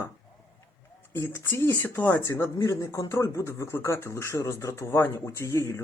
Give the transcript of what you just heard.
І в цій ситуації надмірний контроль буде викликати лише роздратування у тієї